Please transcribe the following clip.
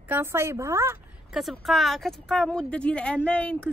كنصايبها كتبقى مده ديال عامين.